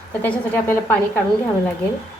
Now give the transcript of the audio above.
तर त्याच्यासाठी आपल्याला पाणी काढून घ्यावं लागेल.